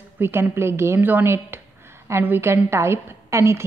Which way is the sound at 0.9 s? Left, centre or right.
Right.